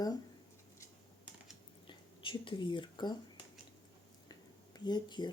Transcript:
Четвірка, п'ятірка.